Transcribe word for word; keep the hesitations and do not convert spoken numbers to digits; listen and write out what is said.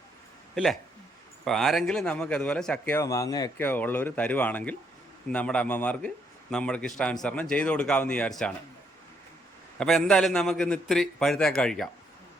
ഇല്ലേ? അപ്പോൾ ആരെങ്കിലും നമുക്കതുപോലെ ചക്കയോ മാങ്ങയൊക്കെയോ ഉള്ളവർ തരുവാണെങ്കിൽ നമ്മുടെ അമ്മമാർക്ക് നമ്മൾക്ക് ഇഷ്ടാനുസരണം ചെയ്തു കൊടുക്കാമെന്ന് വിചാരിച്ചാണ്. അപ്പോൾ എന്തായാലും നമുക്കിന്ന് ഇത്തിരി പഴുത്തേക്ക കഴിക്കാം.